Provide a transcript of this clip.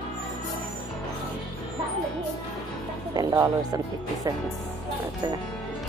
$10.50 right there.